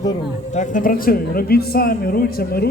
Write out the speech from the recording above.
Беру. Так не працює. Робіть самі руцями.